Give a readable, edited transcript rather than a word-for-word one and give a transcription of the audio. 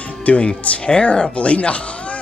Doing terribly now.